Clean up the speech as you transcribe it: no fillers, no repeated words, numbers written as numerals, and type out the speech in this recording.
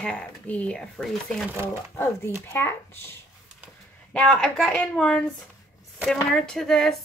Have the free sample of the patch. Now, I've gotten ones similar to this.